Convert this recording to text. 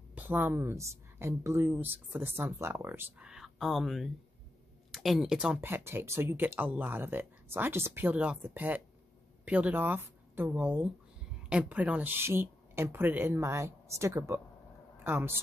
Plums and blues for the sunflowers. And it's on pet tape, so you get a lot of it. So I just peeled it off the pet, peeled it off the roll, and put it on a sheet and put it in my sticker book.